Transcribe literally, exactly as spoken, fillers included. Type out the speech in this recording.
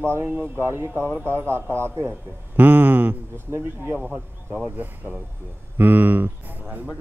बारे में गाड़ी के कलर कलर कराते रहते हैं। हम्म। जिसने भी किया बहुत ज़बरदस्त कलर किया। हम्म। हेलमेट।